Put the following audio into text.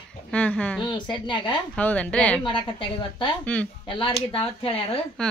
ಹಾಂ ಹಾಂ. ಸೆಡ್ನ್ಯಾಗ. ಹೌದನ್ರಿ? ಮಾಡಾಕತ್ತಾಗ ಇವತ್ತ. ಎಲ್ಲಾರ್ಗಿ ದಾವತ್ ಹೇಳ್ಯಾರ.